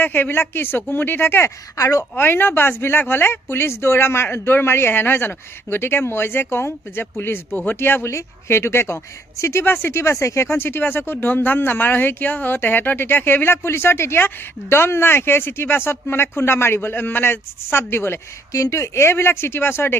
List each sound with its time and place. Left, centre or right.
0.0 s speech: left
1.7 s speech: left
2.1 s speech: left
18.5 s speech: left